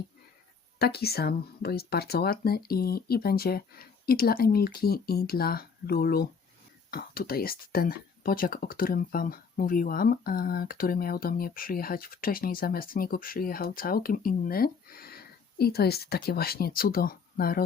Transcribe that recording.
Taki sam, bo jest bardzo ładny i będzie i dla Emilki, i dla Lulu. O, tutaj jest ten bociak, o którym Wam mówiłam, który miał do mnie przyjechać wcześniej, zamiast niego przyjechał całkiem inny. I to jest takie właśnie cudo.